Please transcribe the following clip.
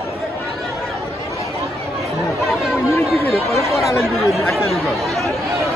Ñu ne jógee de wala Fora lañ jógee nii ak seen.